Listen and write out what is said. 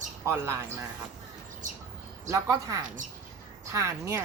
ออนไลน์มาครับ แล้วก็ถ่านเนี่ย